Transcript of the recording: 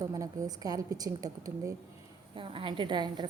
మనకు scalp itching తగ్గుతుంది, anti dandruff.